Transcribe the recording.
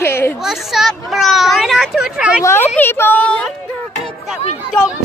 Kids. What's up, bro? Try not to attract Hello, people. Younger kids that we don't.